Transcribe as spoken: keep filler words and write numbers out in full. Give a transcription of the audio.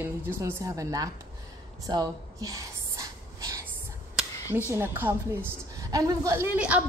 He just wants to have a nap. So yes, yes, mission accomplished. And we've got Lily up.